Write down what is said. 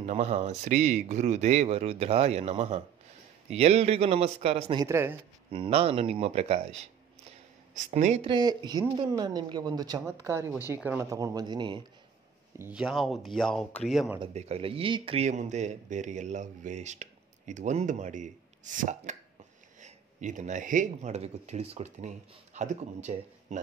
ನಮಃ. ಶ್ರೀ ಗುರುದೇವ ರುದ್ರಾಯ ನಮಃ. ಎಲ್ರಿಗೂ ನಮಸ್ಕಾರ ಸ್ನೇಹಿತರೆ, ನಾನು ನಿಮ್ಮ ಪ್ರಕಾಶ್. ಸ್ನೇಹಿತರೆ, ಹಿಂದೆ ನಾನು ನಿಮಗೆ ಒಂದು ಚಮತ್ಕಾರಿ ವಶೀಕರಣ ತೊಗೊಂಡು ಬಂದೀನಿ. ಯಾವ ಕ್ರಿಯೆ ಮಾಡೋದು ಬೇಕಾಗಿಲ್ಲ, ಈ ಕ್ರಿಯೆ ಮುಂದೆ ಬೇರೆ ಎಲ್ಲ ವೇಸ್ಟ್. ಇದು ಒಂದು ಮಾಡಿ ಸಾಕು. ಇದನ್ನು ಹೇಗೆ ಮಾಡಬೇಕು ತಿಳಿಸ್ಕೊಡ್ತೀನಿ. ಅದಕ್ಕೂ ಮುಂಚೆ ನನ್ನ